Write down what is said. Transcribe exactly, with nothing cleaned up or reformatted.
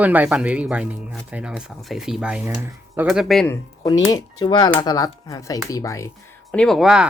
เป็นใบปั่น wave อีกใบหนึ่งนะครับใส่ดาวเสาร์ใส่สี่ใบนะ แล้วก็จะเป็นคนนี้ชื่อว่าลาซารัสนะใส่สี่ใบ คนนี้บอกว่า